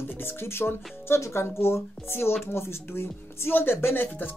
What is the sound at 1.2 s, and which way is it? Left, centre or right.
Speech, left.